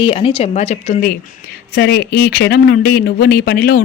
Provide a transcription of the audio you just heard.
అని చెంబా చెప్తుంది. సరే, ఈ క్షణం నుండి నువ్వు నీ పనిలో.